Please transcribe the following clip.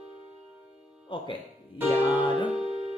Okay, യാരും.